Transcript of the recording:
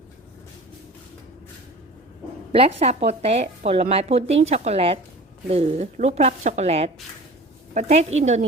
Black Sapote ผลไม้พุดดิ้งช็อกโกแลต หรือลูกพลับช็อกโกแลต ประเทศอินโดนี